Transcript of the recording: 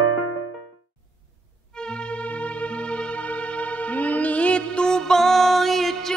नी तू बाई।